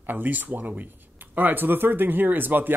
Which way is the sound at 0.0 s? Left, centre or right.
Right.